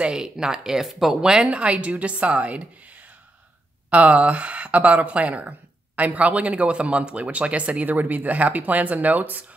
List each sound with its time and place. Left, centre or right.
0.0 s speech: centre